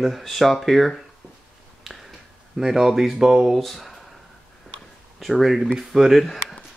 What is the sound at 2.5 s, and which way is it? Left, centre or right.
Speech, centre.